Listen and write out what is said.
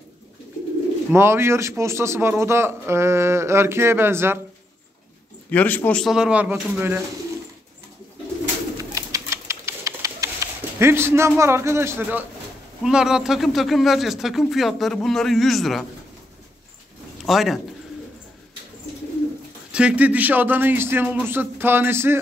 Mavi yarış postası var. O da erkeğe benzer. Yarış postaları var bakın böyle. Hepsinden var arkadaşlar. Bunlardan takım takım vereceğiz. Takım fiyatları bunların 100 lira. Aynen. Tekte dişi Adana'yı isteyen olursa tanesi.